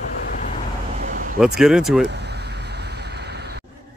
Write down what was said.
Let's get into it.